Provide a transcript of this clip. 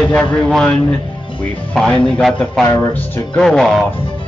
Everyone, we finally got the fireworks to go off.